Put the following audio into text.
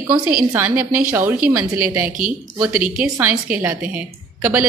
तरीक़ों से इंसान ने अपने शऊर की मंजिलें तय की, वो तरीके साइंस कहलाते हैं। कबल।